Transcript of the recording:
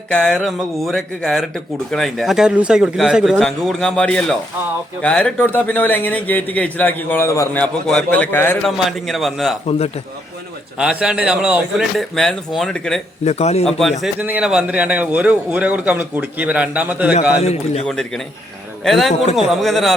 കയറ് നമ്മൾ ഊരക്ക് കയറിട്ട് കൊടുക്കണം അതിന്റെ. ആ കയറ് ലൂസാക്കി കൊടുക്കും, ലൂസാക്കി കൊടുക്കും. ചങ്ക് കൊടുക്കാൻ പാടിയല്ലോ. കയറിട്ട് കൊടുത്താ പിന്നെ ഓല് എങ്ങനെയും കയറ്റി കഴിച്ചിലാക്കിക്കോളാന്ന് പറഞ്ഞു. അപ്പൊ കുഴപ്പമില്ല, കയറിടാൻ വേണ്ടി ഇങ്ങനെ വന്നതാ. പൊന്തട്ടെ. ആശാണ്ട് നമ്മളെ ഓഫിലുണ്ട്, മേലിന്ന് ഫോൺ എടുക്കണേ. ഇല്ല, കാല് അപ്പൊ അനുസരിച്ച് ഇങ്ങനെ വന്നിട്ട് കണ്ടെങ്കിൽ ഒരു ഊര കൊടുക്ക നമ്മൾ കുടുക്കി, ഇപ്പൊ രണ്ടാമത്തെ കാലിന് കുടുക്കിക്കൊണ്ടിരിക്കണേ. ഏതായാലും കൊടുക്കും നമുക്ക്. എന്താ?